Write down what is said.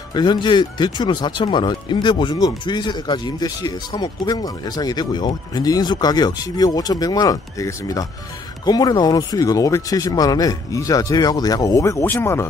현재 대출은 4천만원, 임대보증금 주인세대까지 임대 시에 3억 900만원 예상이 되고요. 현재 인수가격 12억 5,100만원 되겠습니다. 건물에 나오는 수익은 570만원에 이자 제외하고도 약 550만원.